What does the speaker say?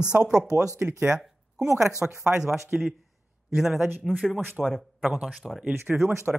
O propósito que ele quer. Como é um cara que só que faz, eu acho que ele na verdade não escreveu uma história para contar uma história. Ele escreveu uma história.